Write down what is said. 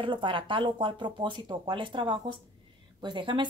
Para tal o cual propósito o cuáles trabajos, pues déjame.